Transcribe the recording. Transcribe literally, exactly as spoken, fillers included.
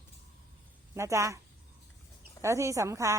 นะจ๊ะ แล้วที่สำคัญ